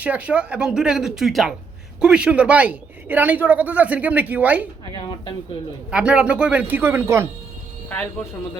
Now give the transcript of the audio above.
100 এবং দুইটা কিন্তু চুইটাল, খুবই সুন্দর ভাই। এই রানিং জোড়া কত যাচ্ছেন, কেমনে কি ভাই? আগে আমারটা আমি কই লই। আপনার আপনি কইবেন, কি কইবেন কোন? কাল পরশুর মধ্যে।